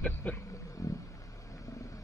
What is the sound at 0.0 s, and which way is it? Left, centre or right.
Insect, left.